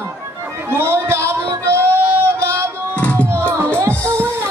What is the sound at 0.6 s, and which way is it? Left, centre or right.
Music, right.